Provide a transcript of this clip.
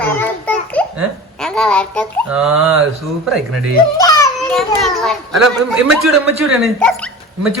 ഏ? ആ, സൂപ്പർ ആയിക്കണടി. അല്ല, ഇമ്മച്ചിയുടെ, ഇമ്മച്ചിയുടെയാണ് ഇമ്മച്ചി.